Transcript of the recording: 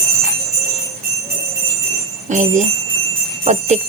এই যে প্রত্যেক।